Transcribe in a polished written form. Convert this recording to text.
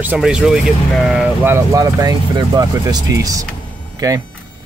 Somebody's really getting a lot of bang for their buck with this piece. Okay.